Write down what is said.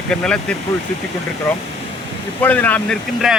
நிலத்திற்குள் சுற்றி கொண்டிருக்கிறோம். இப்பொழுது நாம் நிற்கின்ற